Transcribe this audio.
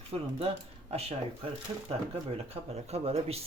Fırında aşağı yukarı 40 dakika böyle kabara kabara pişsin.